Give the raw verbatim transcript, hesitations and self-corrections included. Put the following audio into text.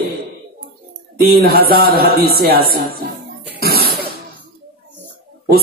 तीन हजार हदीसें हासिल की।